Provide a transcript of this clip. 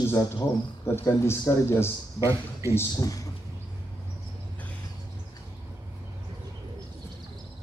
At home that can discourage us back in school.